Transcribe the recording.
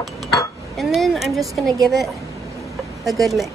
And then I'm just gonna give it a good mix.